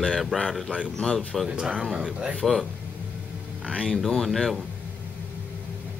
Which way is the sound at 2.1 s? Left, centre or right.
Right.